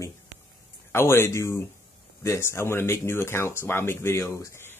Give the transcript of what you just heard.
I want to do this. I want to make new accounts while I make videos.